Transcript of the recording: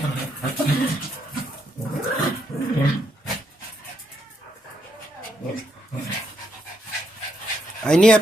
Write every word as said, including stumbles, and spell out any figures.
Ini.